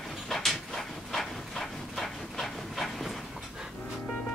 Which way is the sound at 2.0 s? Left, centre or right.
Centre.